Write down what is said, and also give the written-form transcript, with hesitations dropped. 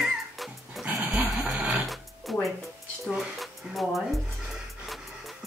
Ue, qëto vajt.